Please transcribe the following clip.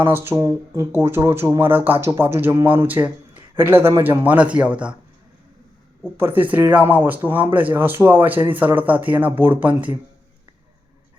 માણસ છું, હું કોચરો છું, મારા કાચું પાચું જમવાનું છે, એટલે તમે જમવા નથી આવતા. ઉપરથી શ્રીરામ આ વસ્તુ સાંભળે છે, હસવું આવે છે એની સરળતાથી, એના ભોળપણથી.